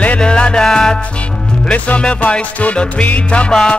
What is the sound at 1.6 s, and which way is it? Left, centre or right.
Music, left.